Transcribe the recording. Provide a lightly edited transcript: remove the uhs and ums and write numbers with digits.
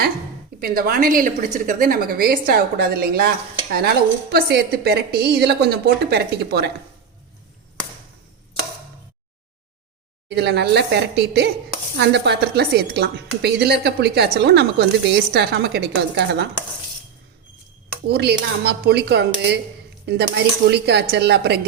இப்போ இந்த வாணலியில் பிடிச்சிருக்கிறது நமக்கு வேஸ்ட் ஆகக்கூடாது இல்லைங்களா? அதனால் உப்பை சேர்த்து பெரட்டி இதில் கொஞ்சம் போட்டு பெரட்டிக்க போகிறேன். இதில் நல்லா பெரட்டிட்டு அந்த பாத்திரத்தில் சேர்த்துக்கலாம். இப்போ இதில் இருக்க புளிக்காய்ச்சலும் நமக்கு வந்து வேஸ்ட் ஆகாமல் கிடைக்கும். அதுக்காக தான். ஊர்லாம் அம்மா புளிக்குழம்பு, இந்த மாதிரி புளிக்காய்ச்சல், அப்புறம்.